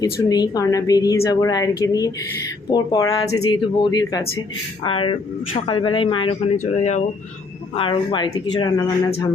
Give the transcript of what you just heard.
কিছু নেই, কারণ বেরিয়ে যাবো রায়েরকে নিয়ে, ওর পড়া আছে যেহেতু বৌদির কাছে, আর সকালবেলায় মায়ের ওখানে চলে যাব, আর বাড়িতে কিছু রান্নাবান্না ঝামেলা।